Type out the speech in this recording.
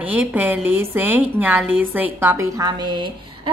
ဘယ်လေးစိတ်ညာလေးစိတ်သွားပေးထားမယ်။